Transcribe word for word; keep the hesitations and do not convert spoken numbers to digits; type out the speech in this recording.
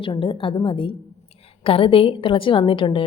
അത് മതി. കറി ദേ തിളച്ച് വന്നിട്ടുണ്ട്.